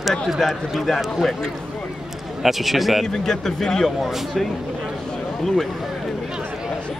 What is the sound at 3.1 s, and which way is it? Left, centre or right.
Speech, centre.